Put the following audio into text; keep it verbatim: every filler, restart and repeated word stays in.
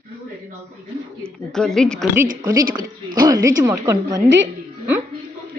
ಗಲೀಜು ಗಲೀಜು ಗಲೀಜು ಗಲೀಜು ಮಾಡ್ಕೊಂಡು ಬಂದು. ಹ್ಞೂ.